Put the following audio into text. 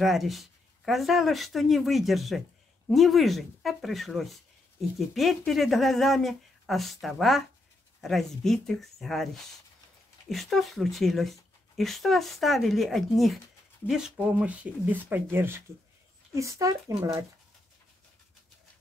Жарищ. Казалось, что не выдержать, не выжить, а пришлось. И теперь перед глазами остова разбитых згарищ. И что случилось? И что оставили одних без помощи и без поддержки? И стар, и млад.